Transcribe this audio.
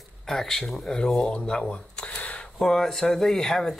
action at all on that one. All right, so there you have it.